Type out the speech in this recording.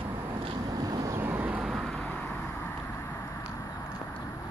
(no speech)